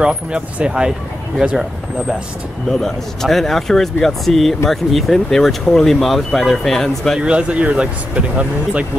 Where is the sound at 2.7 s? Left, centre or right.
Centre.